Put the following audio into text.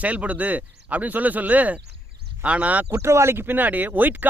செயல்படுது அப்படின்னு சொல்ல சொல்லு. ஆனால் குற்றவாளிக்கு பின்னாடி ஒயிட்.